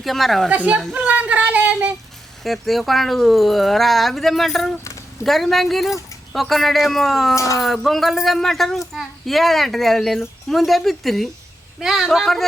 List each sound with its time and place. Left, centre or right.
0.0 s speech: centre
0.5 s a woman's voice: right
0.9 s a sound: right
2.4 s speech: centre
4.8 s a sound: left
5.2 s speech: centre
7.3 s speech: left
7.6 s speech: centre